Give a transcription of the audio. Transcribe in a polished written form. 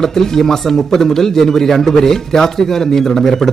ഈ മാസം 30 മുതൽ ജനുവരി 2 വരെ രാത്രികാല നിയന്ത്രണം ഏർപ്പെടുത്തും.